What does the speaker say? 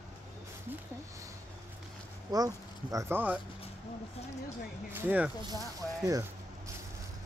Okay. Well, I thought. Well, the sign is right here. Yeah. It says that way. Yeah.